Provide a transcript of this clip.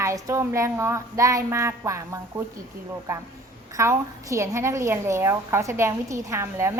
ายส้มและเงาะได้มากกว่ามังคุดกี่กิโลกรัมเขาเขียนให้นักเรียนแล้ว เขาแสดงวิธีทำแล้ว